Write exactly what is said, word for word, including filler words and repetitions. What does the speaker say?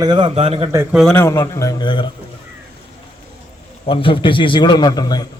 కదా, దానికంటే ఎక్కువగానే ఉన్నట్టున్నాయి మీ దగ్గర. One fifty CC కూడా ఉన్నట్టున్నాయి.